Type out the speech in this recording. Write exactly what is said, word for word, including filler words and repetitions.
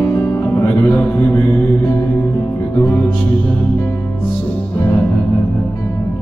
Avrai due lacrime più dolci da seccare.